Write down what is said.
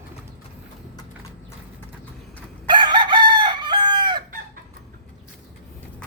(no speech)